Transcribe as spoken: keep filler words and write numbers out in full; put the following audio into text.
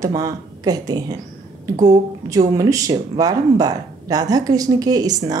कहते हैं। गोप जो मनुष्य बारंबार राधा कृष्ण के इस नाम।